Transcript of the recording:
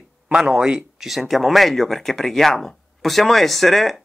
ma noi ci sentiamo meglio perché preghiamo. Possiamo essere